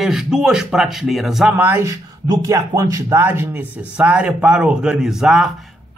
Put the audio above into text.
Duas prateleiras a mais do que a quantidade necessária para organizar.